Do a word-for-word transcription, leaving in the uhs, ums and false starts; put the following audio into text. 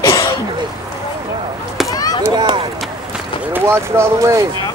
Good eye. Way to watch it all the way.